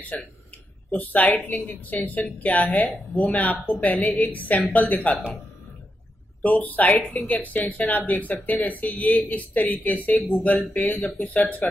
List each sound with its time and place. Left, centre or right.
0.1 s a woman's voice: left
6.4 s a woman's voice: left